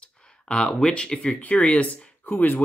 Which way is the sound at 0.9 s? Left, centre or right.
Left.